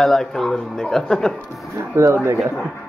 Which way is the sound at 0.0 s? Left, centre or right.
Centre.